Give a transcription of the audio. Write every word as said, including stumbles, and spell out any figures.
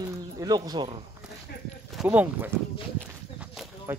Ilocos Sur. Kumong.